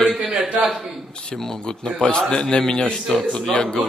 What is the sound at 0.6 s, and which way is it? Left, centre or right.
Speech, centre.